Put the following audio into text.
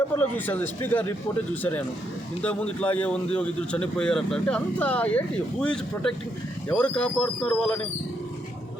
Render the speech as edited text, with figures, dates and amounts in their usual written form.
పేపర్లో చూశాను, ఎస్పీ గారి రిపోర్టే చూశాను నేను. ఇంతకుముందు ఇట్లాగే ఉంది, ఒక ఇద్దరు చనిపోయారు అట్లా. అంటే అంతా ఏంటి, who is protecting, ఎవరు కాపాడుతున్నారు వాళ్ళని?